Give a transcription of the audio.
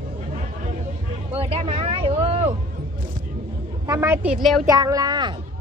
เปิดได้ไหมโอ้ ทำไมติดเร็วจังล่ะ?